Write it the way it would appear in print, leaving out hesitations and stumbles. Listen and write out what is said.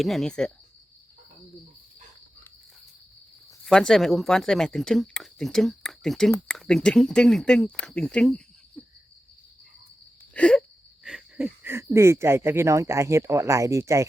นอันนี้เสือ ฟ้อนเสื้อไหมอุ้มฟ้อนเสื้อไหมตึงจึงตึงจึงตึงจึงตึงจึงตึงตึงตึงตึงจึง ดีใจจ้ะพี่น้องจ๋าเฮ็ดออหลายดีใจ